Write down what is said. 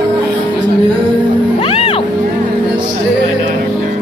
Wow!